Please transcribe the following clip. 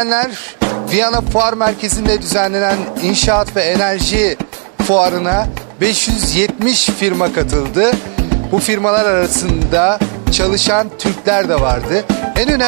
Viyana Fuar Merkezi'nde düzenlenen İnşaat ve Enerji Fuarı'na 570 firma katıldı. Bu firmalar arasında çalışan Türkler de vardı. En önemli